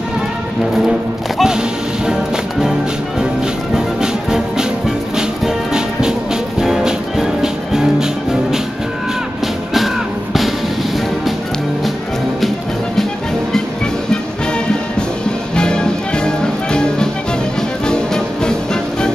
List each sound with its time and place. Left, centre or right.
1.4 s smash: centre
3.7 s music: centre
15.5 s music: centre